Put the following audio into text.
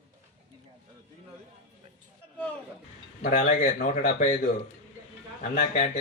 మరి అలాగే 175 అన్నా క్యాంటీన్.